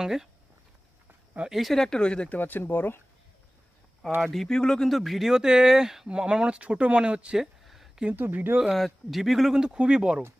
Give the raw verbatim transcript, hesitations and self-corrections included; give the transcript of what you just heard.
সঙ্গে। আর এই সাইডে একটা রয়েছে দেখতে পাচ্ছেন বড়। আর ঢিপিগুলো কিন্তু ভিডিওতে আমার মনে হচ্ছে ছোটো মনে হচ্ছে, কিন্তু ভিডিও ঢিপিগুলো কিন্তু খুবই বড়।